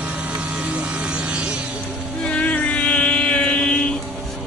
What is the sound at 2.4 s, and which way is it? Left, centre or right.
Mantra, left.